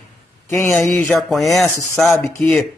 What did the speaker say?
Quem aí já conhece sabe que